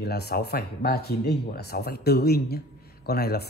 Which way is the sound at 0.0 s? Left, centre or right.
Left.